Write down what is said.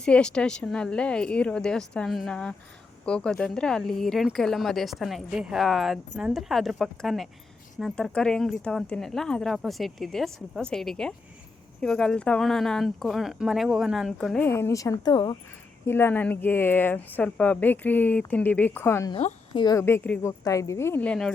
ಸ್ಟೇಷನಲ್ಲೇ ಇರೋ ದೇವಸ್ಥಾನ ಹೋಗೋದಂದರೆ ಅಲ್ಲಿ ರೇಣುಕಾ ಯಲ್ಲಮ್ಮ ದೇವಸ್ಥಾನ ಇದೆ. ಅಂದರೆ ಅದ್ರ ಪಕ್ಕನೇ ನಾನು ತರಕಾರಿ ಅಂಗಡಿ ತೊಗೊತೀನಲ್ಲ, ಅದ್ರ ಆಪೋಸಿಟ್ ಇದೆ ಸ್ವಲ್ಪ ಸೈಡಿಗೆ. ಇವಾಗ ಅಲ್ಲಿ ತೊಗೊಳೋಣ ಮನೆಗೆ ಹೋಗೋಣ ಅಂದ್ಕೊಂಡು ನಿಶಾಂತು ಇಲ್ಲ ನನಗೆ ಸ್ವಲ್ಪ ಬೇಕ್ರಿ ತಿಂಡಿ ಬೇಕು ಅನ್ನು. ಇವಾಗ ಬೇಕ್ರಿಗೆ ಹೋಗ್ತಾ ಇದ್ದೀವಿ. ಇಲ್ಲೇ ನೋಡಿ.